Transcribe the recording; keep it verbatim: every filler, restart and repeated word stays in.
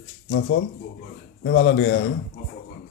En forme? Men malandren, hein?